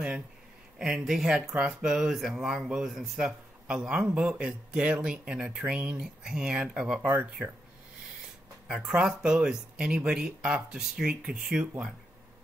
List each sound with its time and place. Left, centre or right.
0.7 s speech: centre
8.6 s speech: centre